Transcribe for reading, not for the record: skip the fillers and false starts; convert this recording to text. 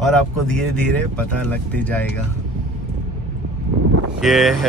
और आपको धीरे धीरे पता लगते जाएगा। ये है।